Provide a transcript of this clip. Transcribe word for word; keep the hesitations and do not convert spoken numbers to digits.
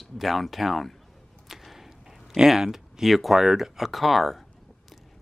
Downtown. And he acquired a car.